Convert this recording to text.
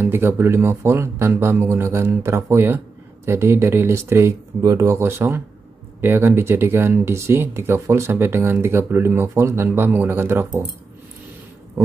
35 volt tanpa menggunakan trafo ya. Jadi dari listrik 220 dia akan dijadikan DC 3 volt sampai dengan 35 volt tanpa menggunakan trafo.